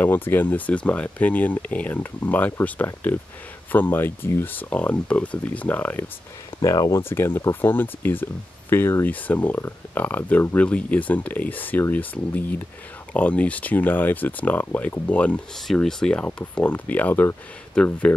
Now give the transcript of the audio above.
Now, once again, this is my opinion and my perspective from my use on both of these knives. Now, once again, the performance is very similar. There really isn't a serious lead on these two knives. It's not like one seriously outperformed the other. They're very